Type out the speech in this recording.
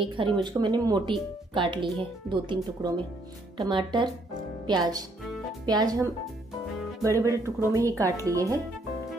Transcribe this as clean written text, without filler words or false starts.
एक हरी मिर्च को मैंने मोटी काट ली है 2-3 टुकड़ों में। टमाटर, प्याज हम बड़े बड़े टुकड़ों में ही काट लिए हैं।